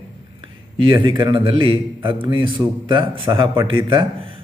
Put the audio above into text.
ಈ ಅಧಿಕರಣದಲ್ಲಿ ಅಗ್ನಿ ಸೂಕ್ತ ಸಹಪಠಿತ.